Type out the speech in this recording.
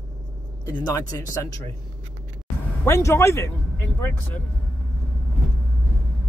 In the 19th century. When driving in Brixham,